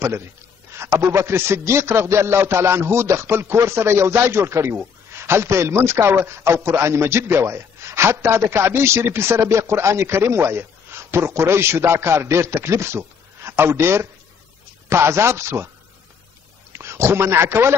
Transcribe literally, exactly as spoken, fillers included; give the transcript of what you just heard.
لري. ابوبکر صدیق رضی الله تعالی عنه د خپل کور سره یو ځای جوړ کړی و، هلته یې لمونځ کاوه او قرآن مجید به وایه، حتی د کعبې شریفې سره به قرآن کریم وایه. پر قریشو دا کار ډېر تکلیف سو او ډېر په عذاب سوه، خو منع کولی.